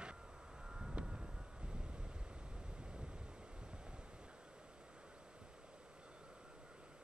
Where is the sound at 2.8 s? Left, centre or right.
Right.